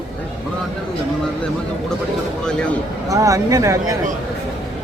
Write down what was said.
നമ്മുടെ നാട്ടിൽ നമ്മളെ കൂടെ പഠിച്ച നമ്മളെ കല്യാണമല്ലേ. ആ, അങ്ങനെ അങ്ങനെ.